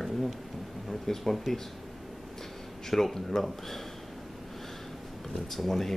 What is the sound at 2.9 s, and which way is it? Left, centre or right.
Speech, centre.